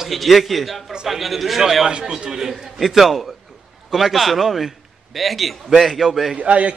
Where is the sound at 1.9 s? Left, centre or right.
Right; by 6.3 s centre.